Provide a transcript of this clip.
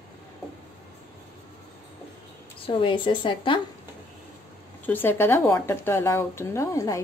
So వేసేసాక చూసారు కదా వాటర్తో ఎలా అవుతుందో ఇలా.